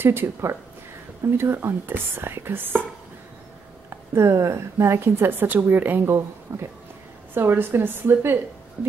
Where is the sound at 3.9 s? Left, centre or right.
Right.